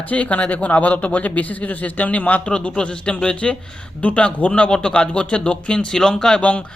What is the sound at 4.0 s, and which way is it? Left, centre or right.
Speech, left.